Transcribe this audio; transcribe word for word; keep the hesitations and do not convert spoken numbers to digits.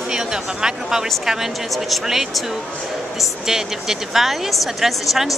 Field of micropower scavengers, which relate to this, the, the, the device to address the challenges.